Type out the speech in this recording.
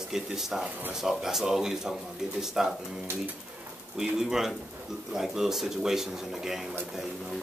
Get this stop. That's all we was talking about. Get this stop. And we run like little situations in the game like that. You know,